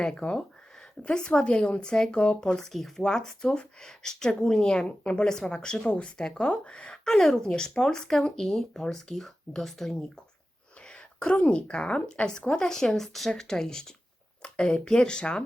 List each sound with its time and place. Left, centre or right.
0.0 s speech: centre
14.4 s a sound: centre
14.7 s speech: centre